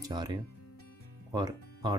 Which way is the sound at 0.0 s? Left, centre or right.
Centre.